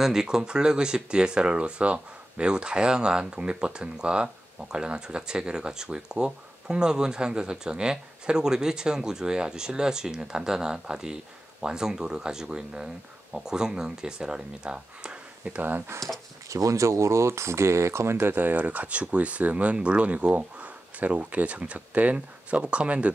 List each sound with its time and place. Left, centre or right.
0.0 s speech: centre
15.9 s speech: right
16.4 s speech: right